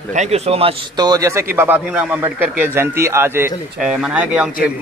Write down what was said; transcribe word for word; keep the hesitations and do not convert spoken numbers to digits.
Thank you so much. तो जैसे कि बाबा भीमराव अंबेडकर के जयंती आज मनाया गया उनके।